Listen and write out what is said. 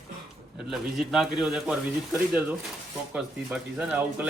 એટલે વિઝિટ ના કરી હોય તો એકવાર વિઝિટ કરી દેજો ચોક્કસથી. બાકી છે ને આવું.